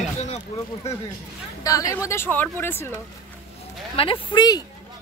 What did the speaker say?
ডালের মধ্যে সর পড়েছিল, মানে ফ্রি।